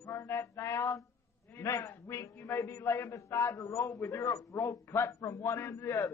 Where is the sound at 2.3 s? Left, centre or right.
Left.